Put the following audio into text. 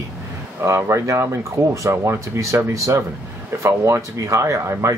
Right now I'm in cool, so I want it to be 77. If I want it to be higher, I might